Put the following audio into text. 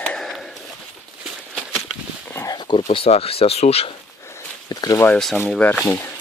В корпусах вся суш. Відкриваю самий верхній.